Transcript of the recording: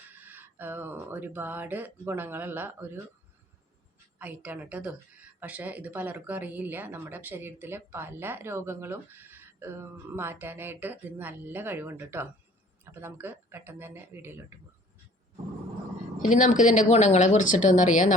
ഒരുപാട് ഗുണങ്ങളുള്ള ഒരു ഐറ്റമാണ് കേട്ടോ ഇത്. പക്ഷേ ഇത് പലർക്കും അറിയില്ല. നമ്മുടെ ശരീരത്തിലെ പല രോഗങ്ങളും മാറ്റാനായിട്ട് ഇതിന് നല്ല കഴിവുണ്ട് കേട്ടോ. അപ്പോൾ നമുക്ക് പെട്ടെന്ന് തന്നെ വീഡിയോയിലോട്ട് പോകാം. ഇനി നമുക്കിതിൻ്റെ ഗുണങ്ങളെ കുറിച്ചിട്ടൊന്നറിയാം.